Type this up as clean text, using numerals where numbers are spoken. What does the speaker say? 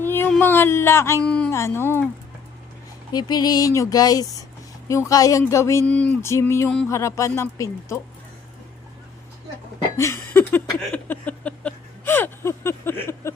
Yung mga lalaking ano, pipiliin nyo guys, yung kayang gawin gym yung harapan ng pinto.